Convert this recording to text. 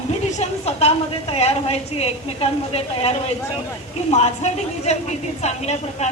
Competition स्वतःमध्ये तयार व्हायची, एकमेकांमध्ये तयार व्हायची की माझं डिव्हिजन किती चांगल्या प्रकारे.